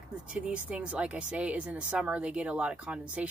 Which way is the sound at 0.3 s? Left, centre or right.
Right.